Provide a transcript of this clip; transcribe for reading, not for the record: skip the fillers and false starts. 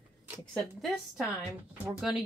Except this time, we're going to